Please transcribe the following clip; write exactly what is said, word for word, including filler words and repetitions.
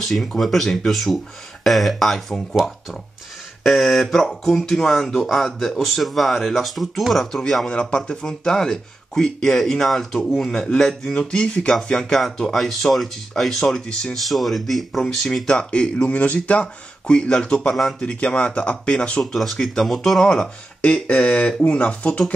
SIM come per esempio su eh, iPhone quattro. Eh, però continuando ad osservare la struttura, troviamo nella parte frontale qui eh, in alto un L E D di notifica affiancato ai soliti, ai soliti sensori di prossimità e luminosità, qui l'altoparlante di chiamata appena sotto la scritta Motorola e eh, una fotocamera.